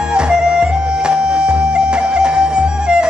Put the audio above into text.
(no speech)